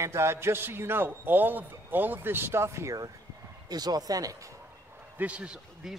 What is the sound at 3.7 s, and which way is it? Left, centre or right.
Speech, right.